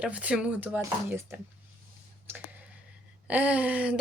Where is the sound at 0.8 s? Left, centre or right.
Right.